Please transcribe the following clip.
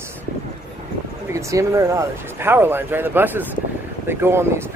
If you can see them or not, there's these power lines, right? The buses, they go on these